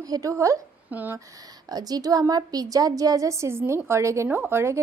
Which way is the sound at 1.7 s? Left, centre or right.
Right.